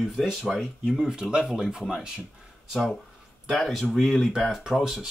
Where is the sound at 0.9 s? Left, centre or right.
Centre.